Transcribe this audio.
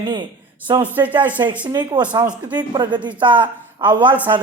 यांनी संस्थेच्या शैक्षणिक व सांस्कृतिक प्रगतीचा अहवाल सादर.